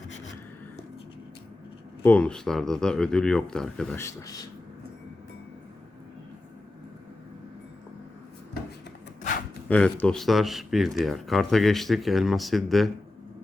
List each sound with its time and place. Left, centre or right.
2.0 s speech: centre
9.6 s speech: centre